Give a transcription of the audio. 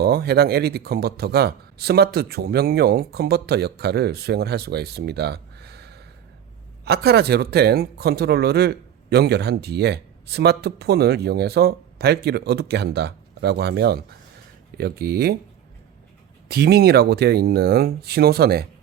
해당 LED 컨버터가 스마트 조명용 컨버터 역할을 수행을 할 수가 있습니다. 아카라 제로텐 컨트롤러를 연결한 뒤에 스마트폰을 이용해서 밝기를 어둡게 한다 라고 하면 여기 dimming이라고 되어 있는 신호선에